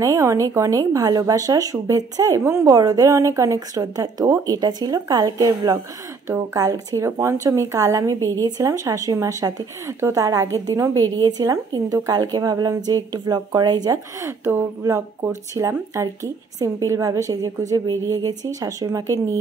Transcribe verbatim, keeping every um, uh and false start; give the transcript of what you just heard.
অনেক অনেক ভালোবাসা, শুভেচ্ছা এবং বড়দের অনেক অনেক শ্রদ্ধা। তো এটা ছিল কালকের ব্লগ। তো কাল ছিল পঞ্চমী, কাল আমি বেরিয়েছিলাম শাশুড়ি মার সাথে। তো তার আগের দিনও বেরিয়েছিলাম, কিন্তু কালকে ভাবলাম যে একটু ভ্লগ করাই যাক, তো ভ্লগ করছিলাম আর কি। সিম্পলভাবে সেজে গুজে বেরিয়ে গেছি শাশুড়ি মাকে নিয়ে।